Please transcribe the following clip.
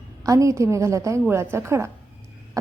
आणि इथे मी घालत आहे गुळाचा खडा.